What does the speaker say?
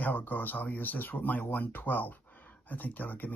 How it goes. I'll use this with my 112. I think that'll give me.